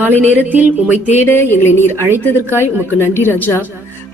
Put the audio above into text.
காலை நேரத்தில் உம்மை தேட எங்களை நீர் அழைத்ததற்காய் உமக்கு நன்றி ராஜா.